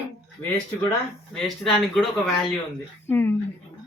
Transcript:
Waste కూడా, waste దానికి కూడా ఒక వాల్యూ ఉంది.